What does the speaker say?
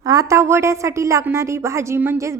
आता वड्यासाठी लागणारी भाजी म्हणजेच.